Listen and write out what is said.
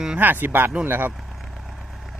50 บาทนู่นแหละครับ